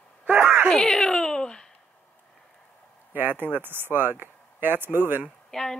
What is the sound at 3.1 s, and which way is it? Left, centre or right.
Speech, right.